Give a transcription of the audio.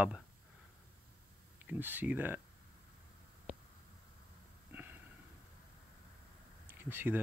You can see that. You can see that.